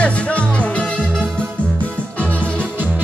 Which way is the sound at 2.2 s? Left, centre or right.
Left.